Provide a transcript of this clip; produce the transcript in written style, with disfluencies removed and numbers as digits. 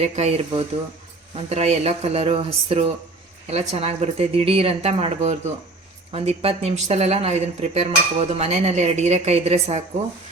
ಹೀರೆಕಾಯಿ ಇರ್ಬೋದು, ಒಂಥರ ಯೆಲ್ಲೋ ಕಲರು, ಹಸಿರು ಎಲ್ಲ ಚೆನ್ನಾಗಿ ಬರುತ್ತೆ. ದಿಢೀರಂತ ಮಾಡ್ಬೋದು. ಒಂದು 20 ನಿಮಿಷದಲ್ಲೆಲ್ಲ ನಾವು ಇದನ್ನು ಪ್ರಿಪೇರ್ ಮಾಡ್ಕೋಬೋದು. ಮನೆಯಲ್ಲಿ ಎರಡು ಹೀರೆಕಾಯಿ ಇದ್ದರೆ ಸಾಕು.